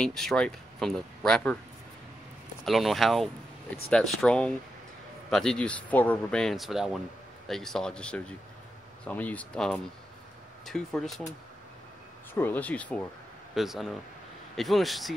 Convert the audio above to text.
Paint stripe from the wrapper. I don't know how it's that strong, but I did use 4 rubber bands for that one that you saw I just showed you. So I'm gonna use 2 for this one. Screw it, let's use 4, because I know if you want to see.